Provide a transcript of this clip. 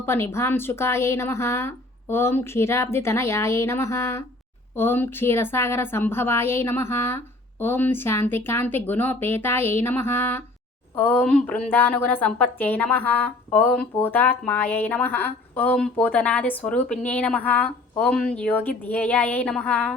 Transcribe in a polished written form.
గోపనిభాంశుకాయై నమః. ఓం క్షీరాబ్దితనయాయై నమః. ఓం క్షీరసాగర సంభవాయై నమః. ఓం శాంతికాంతి గుణోపేతాయై నమః. ఓం బృందానుగుణ సంపత్యై నమః. ఓం పూతాత్మాయై నమః. ఓం పూతనాది స్వరూపిణ్యై నమః. ఓం యోగిధ్యేయాయై నమః.